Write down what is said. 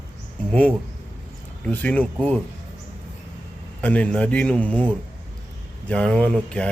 મૂળ, ઋષિનું કુળ અને નદીનું મૂળ જાણવાનો ક્યારે.